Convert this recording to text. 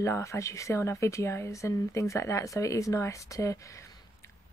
Laugh, as you see on our videos and things like that. So it is nice to